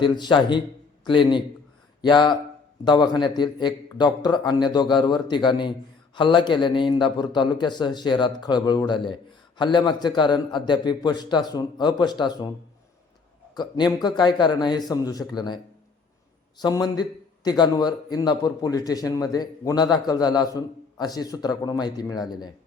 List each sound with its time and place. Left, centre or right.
0.0 s a man's voice: centre
13.5 s a man's voice: centre